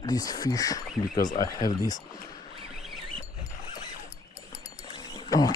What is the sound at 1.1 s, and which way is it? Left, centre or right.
Speech, left.